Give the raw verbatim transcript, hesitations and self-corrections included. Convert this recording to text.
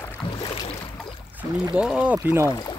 มีบ่พี่น้อง